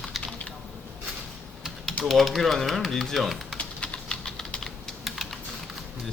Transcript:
또 뭐가 필요하냐면 region.